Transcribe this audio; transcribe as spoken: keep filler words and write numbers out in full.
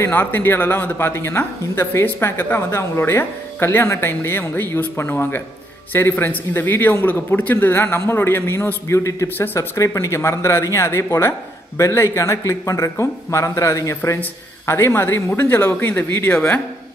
North இந்தியாவிலலாம் வந்து பார்த்தீங்கன்னா இந்த ஃபேஸ் பேக்கை தான் வந்து அவங்களுடைய கல்யாண டைம்லேயே அவங்க யூஸ் பண்ணுவாங்க. சரி ஃப்ரெண்ட்ஸ், இந்த வீடியோ உங்களுக்கு பிடிச்சிருந்ததுன்னா நம்மளுடைய மீனோஸ் பியூட்டி டிப்ஸை சப்ஸ்கிரைப் பண்ணிக்க மறந்துடாதீங்க. அதே போல் பெல் ஐக்கானை கிளிக் பண்ணுறதுக்கும் மறந்துடாதீங்க ஃப்ரெண்ட்ஸ். அதே மாதிரி முடிஞ்ச அளவுக்கு இந்த வீடியோவை